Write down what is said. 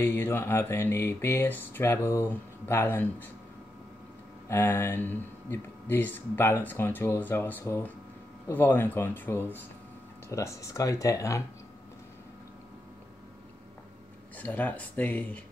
You don't have any bass, treble, balance, and these balance controls are also volume controls. So that's the Skytec amp. So that's the